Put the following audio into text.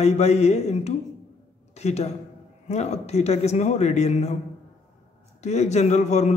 I by A into theta, और theta किस में हो, रेडियन में हो। तो ये एक जनरल फॉर्मूला।